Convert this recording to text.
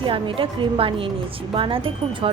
আমি এটা ক্রিম বানিয়ে নিয়েছি। বানাতে খুব।